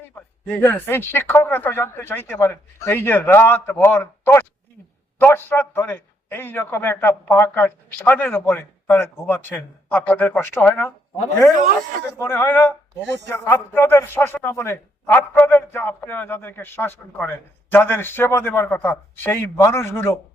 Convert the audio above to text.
এই শিক্ষকরা তো জানতে চাইতে পারেন, এই যে রাত ভর 10 দিন 10 রাত ধরে এইরকম একটা পাকা সানের উপরে তারা ঘুমাচ্ছেন, আপনাদের কষ্ট হয় না? আপনাদের মনে হয় না যে আপনাদের শাসন আমলে আপনারা যাদেরকে শাসন করেন, যাদের সেবা দেবার কথা, সেই মানুষগুলো।